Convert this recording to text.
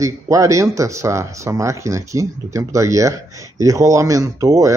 De 40 essa máquina aqui, do tempo da guerra. Ele rolamentou